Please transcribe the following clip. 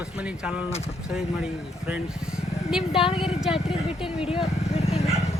ಹೊಸಮನಿ ಚಾನಲ್ನ ಸಬ್ಸ್ಕ್ರೈಬ್ ಮಾಡಿ ಫ್ರೆಂಡ್ಸ್. ನಿಮ್ಮ ದಾವಣಗೆರೆ ಜಾತ್ರೆ ಬಿಟ್ಟಿನ ವಿಡಿಯೋ ಬಿಡ್ತೀನಿ.